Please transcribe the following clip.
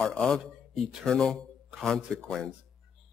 are of eternal consequence.